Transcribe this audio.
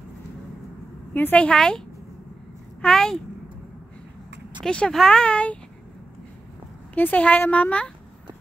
You say hi? Hi. Keshav, hi. Can you say hi, Mama?